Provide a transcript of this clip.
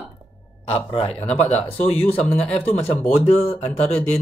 Upright. Nampak tak? So U sama dengan F tu macam border antara dia.